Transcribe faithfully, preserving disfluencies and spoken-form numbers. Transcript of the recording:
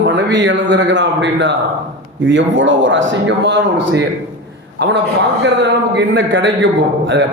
மனைவி இழந்திருக்கிறான் அப்படின்னா இது எவ்வளவு ஒரு அசிங்கமான ஒரு செயல். அவனை பார்க்கறதுனால நமக்கு என்ன கிடைக்க போகும்? அதை.